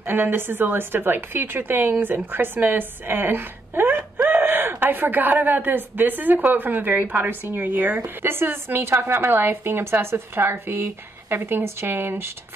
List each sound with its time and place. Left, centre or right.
0.0 s a woman's voice: right